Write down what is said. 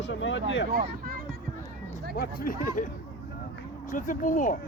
Молодець. Матвій. Що це було?